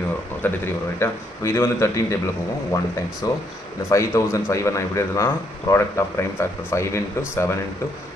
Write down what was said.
வரும், 33 வரும், ரைட்டா? இப்போ இது வந்து 13 டேபிளில் போகும் one time. So இந்த 5005 நான் எப்படி எழுதலாம்? Product of prime factor 5 into 7 into.